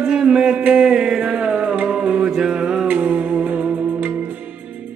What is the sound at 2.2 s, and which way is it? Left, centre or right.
Music, centre.